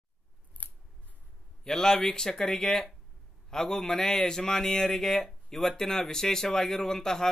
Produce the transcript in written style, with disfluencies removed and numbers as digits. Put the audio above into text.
ಎಲ್ಲ ವೀಕ್ಷಕರಿಗೆ ಹಾಗೂ ಮನೆಯ ಯಜಮಾನಿಯರಿಗೆ ಇವತ್ತಿನ ವಿಶೇಷವಾಗಿರುವಂತಹ.